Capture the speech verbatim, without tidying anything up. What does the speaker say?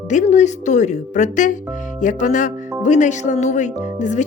Дивну історію про те, як вона винайшла новий незвичайний.